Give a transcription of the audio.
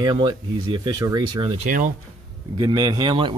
Hamlet, he's the official racer on the channel. Good man Hamlet.